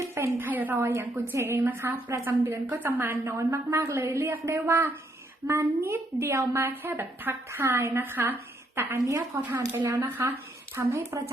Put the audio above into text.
เป็นไทรอยด์อย่างกุนเชียงเองนะคะ ประจำเดือนก็จะมาน้อยมากๆเลยเรียกได้ว่า มานิดเดียวมาแค่แบบทักทายนะคะ แต่อันเนี้ยพอทานไปแล้วนะคะทำให้ประจ